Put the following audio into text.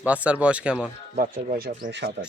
বাচ্চার বয়স কেমন? বাচ্চার বয়স আপনার 7-8।